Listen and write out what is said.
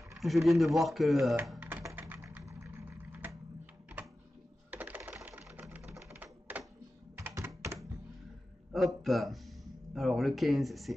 Je viens de voir que hop, alors le 15 c'est